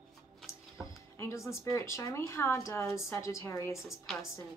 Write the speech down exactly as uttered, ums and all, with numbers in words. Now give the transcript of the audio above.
Angels and Spirit, show me, how does Sagittarius's person